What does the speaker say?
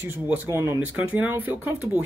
Issues with what's going on in this country, and I don't feel comfortable.